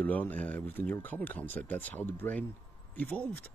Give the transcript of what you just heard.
Learn with the neurocouple concept. That's how the brain evolved.